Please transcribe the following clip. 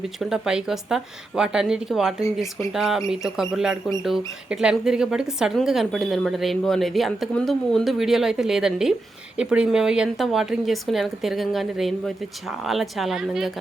చూపించుకుంటా పైకి వస్తా, వాటన్నిటికీ వాటరింగ్ చేసుకుంటా మీతో కబుర్లాడుకుంటూ ఇట్లా వెనక్కి తిరిగేపాటికి సడన్గా కనపడింది అనమాట రెయిన్బో అనేది. అంతకుముందు ముందు వీడియోలో అయితే లేదండి. ఇప్పుడు మేము ఎంత వాటరింగ్ చేసుకుని వెనక్కి తిరగంగానే రెయిన్బో అయితే చాలా చాలా అందంగా.